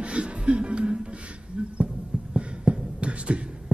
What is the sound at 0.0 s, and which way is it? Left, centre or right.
Music, right.